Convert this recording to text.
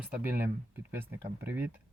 Стабільним підписникам привіт.